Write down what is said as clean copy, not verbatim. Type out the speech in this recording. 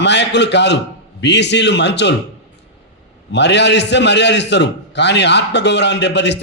అమాయకులు కాదు, బీసీలు మంచోళ్ళు. మర్యాద ఇస్తే మర్యాద ఇస్తారు, కానీ ఆత్మగౌరవాన్ని దెబ్బతీస్తే.